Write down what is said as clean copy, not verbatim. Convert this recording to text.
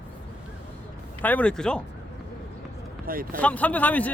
타이브레이크죠? 타이. 3대 3이지.